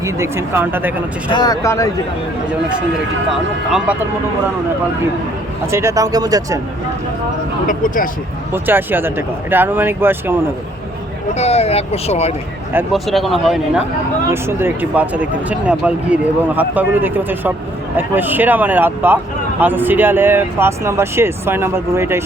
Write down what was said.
গির দেখছেন, কানটা দেখানোর চেষ্টা করবো। হ্যাঁ, কানাই যে। এই যে অনেক সুন্দর একটি কান, আম পাতার মতো মোড়ানো নেপাল গির। আচ্ছা, এটার দাম কেমন যাচ্ছেন? ওটা 85। 85,000 টাকা। এটা আনুমানিক বয়স কেমন হবে? ওটা 1 বছর হয়নি। 1 বছর এখনো হয়নি না? অনেক সুন্দর একটি বাচ্চা দেখতে পাচ্ছেন নেপাল গির, এবং হাত পাগুলো দেখতে পাচ্ছেন সব একেবারে সেরা মানের হাত পা। আচ্ছা, সিরিয়ালে 5 নাম্বার শেষ, 6 নাম্বার গরু এটাই।